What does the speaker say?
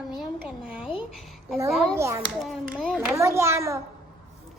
На моєму каналі. А На зараз моєму. ми На моєму.